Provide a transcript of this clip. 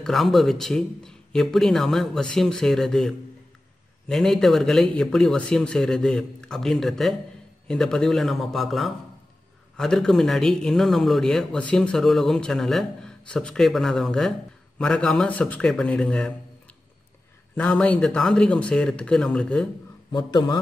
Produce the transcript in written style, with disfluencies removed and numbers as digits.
கிராம்பை வச்சு எப்படி நாம் வசியம் செய்கிறது, நினைத்தவர்களை எப்படி வசியம் செய்கிறது அப்படின்றத இந்த பதிவில் நம்ம பார்க்கலாம். அதற்கு முன்னாடி இன்னும் நம்மளுடைய வசியம் சர்வலோகம் சேனலை சப்ஸ்கிரைப் பண்ணாதவங்க மறக்காமல் சப்ஸ்கிரைப் பண்ணிவிடுங்க. நாம் இந்த தாந்திரிகம் செய்கிறதுக்கு நம்மளுக்கு மொத்தமாக